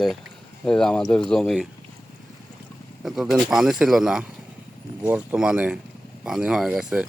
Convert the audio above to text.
এই আমাদের জমি, এতদিন পানি ছিল না, বর্তমানে পানি হয়ে গেছে।